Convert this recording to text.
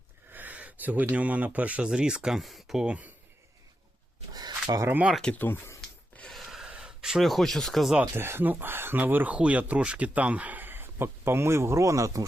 Сьогодні у мене перша зрізка по агромаркету. Що я хочу сказати? Ну, наверху я трошки там помив грона, тому